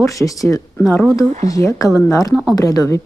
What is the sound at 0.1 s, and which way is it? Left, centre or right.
Speech, left.